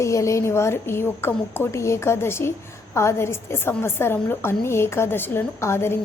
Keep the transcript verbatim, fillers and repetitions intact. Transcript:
చేయలేని వారు ఈ ఒక్క ముక్కోటి ఏకాదశి ఆదరిస్తే సంవత్సరంలో అన్ని ఏకాదశులను ఆదరించి.